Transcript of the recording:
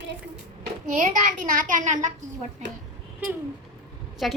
ఏంటంటే నాకే అన్న అన్లాక్ పడుతున్నాయి.